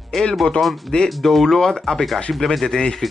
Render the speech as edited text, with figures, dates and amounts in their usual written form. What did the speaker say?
el botón de Download APK. Simplemente tenéis que